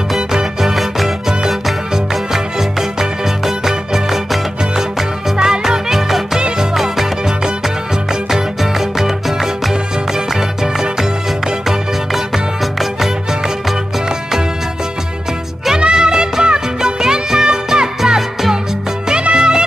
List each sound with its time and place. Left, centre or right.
0.7 s music: centre
2.3 s music: centre
5.4 s music: right
5.9 s music: centre
8.1 s music: right
15.8 s music: right
19.3 s music: right